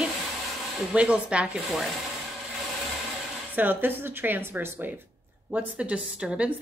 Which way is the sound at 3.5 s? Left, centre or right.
Right.